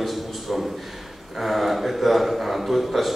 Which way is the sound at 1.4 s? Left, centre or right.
Centre.